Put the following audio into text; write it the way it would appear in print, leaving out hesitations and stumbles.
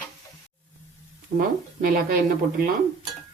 நம்ம மேலாக்கா எண்ணெய் போட்டுடலாம்.